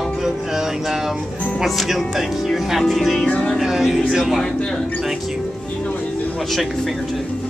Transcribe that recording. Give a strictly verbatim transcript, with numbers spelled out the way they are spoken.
And um, once again, thank you. Happy New Year. And good luck. Right there. Thank you. You know what you're doing. I want to shake your finger too.